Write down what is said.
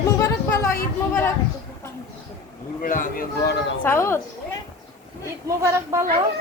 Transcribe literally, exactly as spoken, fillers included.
মুবারক বলো, ঈদ মুবারক। সাউদ, ঈদ মুবারক বলো।